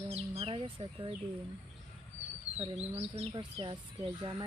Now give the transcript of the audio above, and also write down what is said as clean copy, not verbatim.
মারা গেছে তো ওই দিন পরে নিমন্ত্রণ করছে আজকে জামাই।